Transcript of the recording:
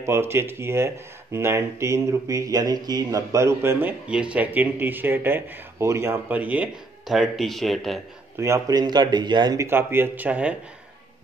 Purchase की है 19 rupees यानी कि 90 रुपये में। ये second T shirt है और यहाँ पर ये third T shirt है। तो यहाँ पर इनका डिज़ाइन भी काफ़ी अच्छा है।